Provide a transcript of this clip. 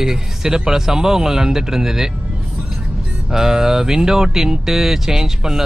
சில பல சம்பவங்கள் நடந்துட்டு இருந்தது. விண்டோ டின்ட்டு சேஞ்ச் பண்ண.